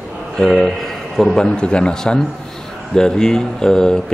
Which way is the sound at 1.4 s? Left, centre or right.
Centre.